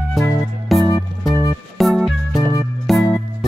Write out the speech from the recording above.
(no speech)